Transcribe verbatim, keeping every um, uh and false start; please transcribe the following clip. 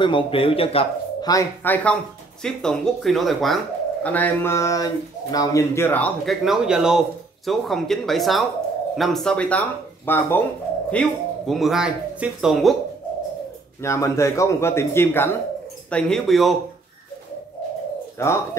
Một triệu cho cặp hai hai không, ship toàn quốc khi nổ tài khoản. Anh em nào nhìn chưa rõ thì kết nối Zalo số không chín bảy sáu năm sáu bảy tám ba bốn, Hiếu quận mười hai, ship toàn quốc. Nhà mình thì có một cái tiệm chim cảnh tên Hiếu Bio đó.